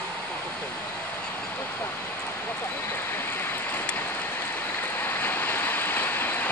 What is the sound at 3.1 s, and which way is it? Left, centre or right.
Vehicle, left.